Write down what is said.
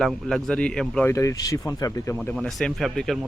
Luxury embroidery chiffon ফ্যাব্রিকের মধ্যে, মানে সেম ফ্যাব্রিকের মধ্যে।